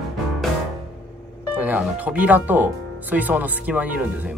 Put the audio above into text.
これね、扉と水槽の隙間にいるんですよ、